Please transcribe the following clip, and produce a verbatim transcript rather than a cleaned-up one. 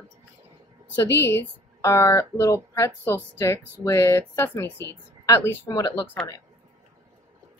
So these are little pretzel sticks with sesame seeds, at least from what it looks on it.